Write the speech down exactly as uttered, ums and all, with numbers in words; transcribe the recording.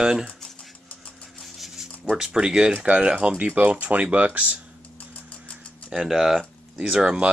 Works pretty good. Got it at Home Depot, twenty bucks. And uh, these are a must.